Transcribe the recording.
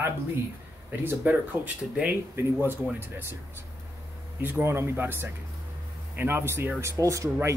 I believe that he's a better coach today than he was going into that series. He's growing on me by the second. And obviously Erik Spoelstra right